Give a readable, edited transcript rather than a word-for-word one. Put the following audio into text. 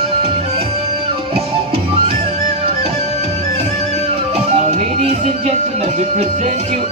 Now, ladies and gentlemen, we present you